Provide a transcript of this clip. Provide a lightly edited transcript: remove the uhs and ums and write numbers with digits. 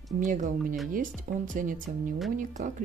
Мега у меня есть, он ценится в неоне как